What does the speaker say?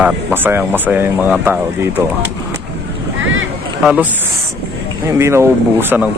At masayang masaya yung mga tao dito. Halos hindi naubusan ng